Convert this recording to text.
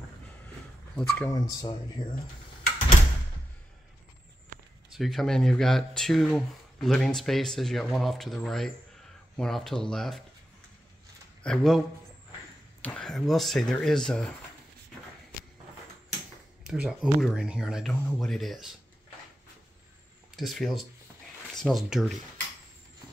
Let's go inside here. So you come in, you've got two living spaces. You got one off to the right, one off to the left. I will say there's an odor in here, and I don't know what it is. This smells dirty.